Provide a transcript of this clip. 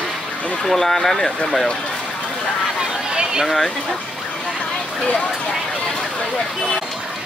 ខ្ញុំឈ្មោះឡានណានេះធ្វើម៉េចហ្នឹងហើយ។